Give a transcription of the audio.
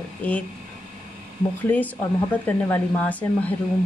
एक मुखलिस और मोहब्बत करने वाली माँ से महरूम।